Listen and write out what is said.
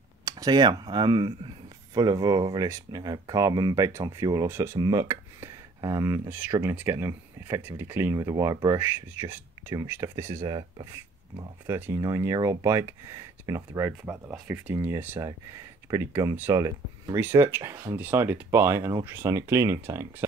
So yeah, I'm full of all this, carbon, baked on fuel, all sorts of muck. I was struggling to get them effectively clean with a wire brush. It was just too much stuff. This is a 39-year-old bike. It's been off the road for about the last 15 years, so it's pretty gum solid. Research and decided to buy an ultrasonic cleaning tank. So